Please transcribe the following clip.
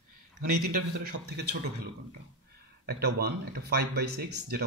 এখন এই তিনটার ভিতরে সব থেকে ছোটো ভ্যালু কোনটা? একটা 1, একটা 5/6 যেটা।